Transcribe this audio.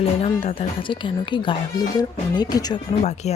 এলাম দাদার কাছে, কেন কি গায়ে হলুদের অনেক কিছু এখনও বাকি।